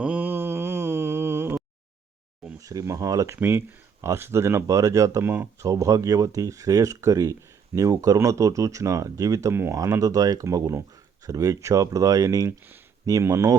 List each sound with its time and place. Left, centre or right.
0.0 s mantra: right
0.3 s mantra: right
2.6 s speech: right
3.3 s speech: right
4.6 s speech: right
5.2 s speech: right
5.5 s speech: right
9.5 s speech: right
10.0 s speech: right
12.5 s speech: right
13.1 s speech: right